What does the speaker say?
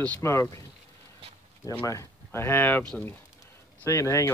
The smoke. You know, my halves and see and hang.